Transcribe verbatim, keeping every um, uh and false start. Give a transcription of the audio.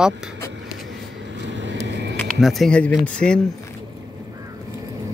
Up. Nothing has been seen.